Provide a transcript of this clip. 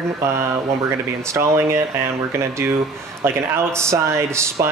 When we're going to be installing it, and we're going to do like an outside spiral.